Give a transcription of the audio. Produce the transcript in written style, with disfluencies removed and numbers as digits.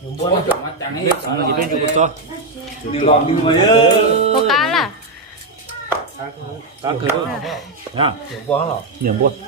Có cá là. Cá cơ. Nha. Nhiều bua.